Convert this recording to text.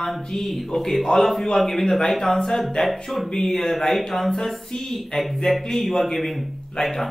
Ranchi. Okay, all of you are giving the right answer. That should be a right answer. C, exactly you are giving right answer.